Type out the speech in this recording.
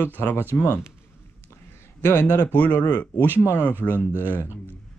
달아봤지만 내가 옛날에 보일러를 50만 원을 불렀는데.